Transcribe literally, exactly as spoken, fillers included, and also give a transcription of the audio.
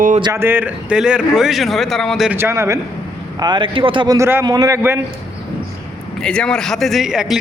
যাদের তেলের প্রয়োজন হবে তারা আমাদের জানাবেন। আর একটি কথা বন্ধুরা মনে রাখবেন, এই যে আমার হাতে যেই এক।